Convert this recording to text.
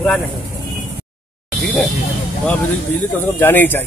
पूरा नहीं। ठीक है, वहाँ बिजली कम से कम जानी ही चाहिए।